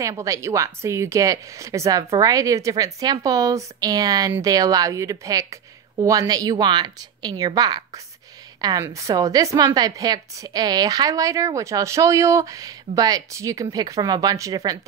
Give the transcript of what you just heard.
Sample that you want. So you get, there's a variety of different samples, and they allow you to pick one that you want in your box. So this month I picked a highlighter, which I'll show you, but you can pick from a bunch of different